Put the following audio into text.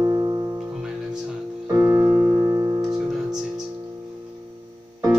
On my left hand. So that's it.